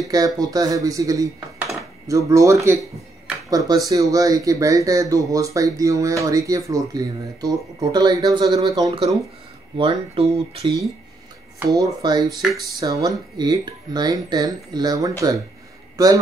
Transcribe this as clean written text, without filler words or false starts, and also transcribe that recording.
Cap होता है basically जो ब्लोअर के पर्पज से होगा, एक ये बेल्ट है, दो होस पाइप दिए हुए हैं और एक ये फ्लोर क्लीनर है। तो टोटल आइटम्स अगर मैं काउंट करूं 1 2 3 4 5 6 7 8 9 10 11 12, 12।